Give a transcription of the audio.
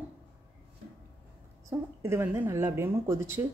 So இது வந்து நல்லா அப்படியே கொதிச்சு.